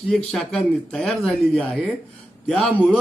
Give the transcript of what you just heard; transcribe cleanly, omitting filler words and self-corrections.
एक शाखा तयार झालेली आहे. त्यामुळं.